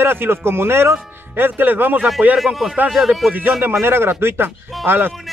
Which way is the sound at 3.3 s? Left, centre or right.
Right.